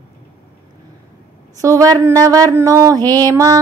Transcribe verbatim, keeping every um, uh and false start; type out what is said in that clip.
सुवर्णवर्णो Hema.